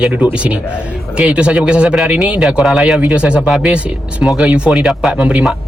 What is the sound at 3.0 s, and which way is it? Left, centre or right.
Speech, centre.